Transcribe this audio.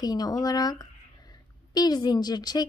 İğne olarak bir zincir çek.